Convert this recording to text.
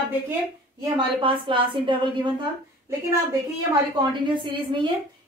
आप देखिए ये हमारे पास class interval given था, लेकिन आप देखिए ये हमारी कॉन्टिन्यूस सीरीज नहीं है।